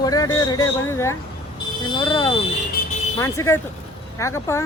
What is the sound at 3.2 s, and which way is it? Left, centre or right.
Speech, centre.